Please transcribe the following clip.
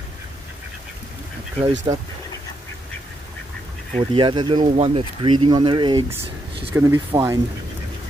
I closed up for the other little one that's breeding on her eggs. She's going to be fine.